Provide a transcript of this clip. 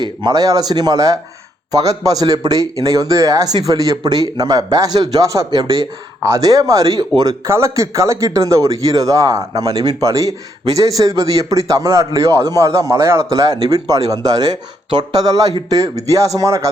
மலையாள சினிமாவில் ஃபகத் பாசில் எப்படி, இன்றைக்கி வந்து ஆசிஃப் அலி எப்படி, நம்ம பேசில் ஜோசப் எப்படி, அதே மாதிரி ஒரு கலக்கிட்டு இருந்த ஒரு ஹீரோ தான் நம்ம நிவின் பாலி. விஜய் சேதுபதி எப்படி தமிழ்நாட்டிலையோ அது மாதிரி தான் மலையாளத்தில் நிவின் பாலி வந்தார். தொட்டதெல்லாம் ஹிட்டு, வித்தியாசமான கதை.